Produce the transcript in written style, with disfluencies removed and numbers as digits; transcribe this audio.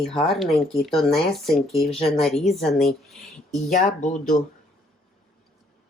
Гарненький, тонесенький, вже нарізаний. І я буду.